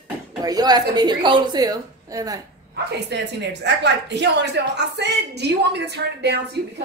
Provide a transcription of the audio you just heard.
Like, your ass gonna be here cold as hell. And like, I can't stand teenagers. Act like he don't understand. I said, do you want me to turn it down so you become